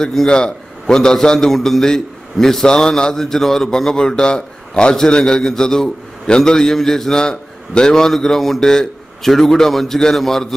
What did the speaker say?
మానసికంగా కొంత అశాంతి ఉంటుంది. మీ స్థానాన్ని ఆశించిన వారు భంగపడుట ఆశ్చర్యం కలిగించదు. ఎందరు ఏమి చేసినా దైవానుగ్రహం ఉంటే చెడు కూడా మంచిగానే మారుతుంది.